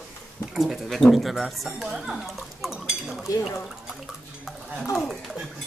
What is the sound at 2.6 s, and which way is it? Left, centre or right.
Dishes, centre.